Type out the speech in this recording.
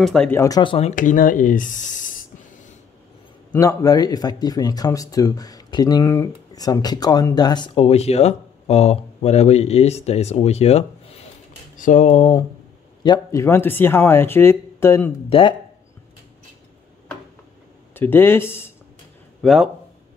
Seems like the ultrasonic cleaner is not very effective when it comes to cleaning some Kickon dust over here or whatever it is that is over here. So yep, if you want to see how I actually turn that to this, well,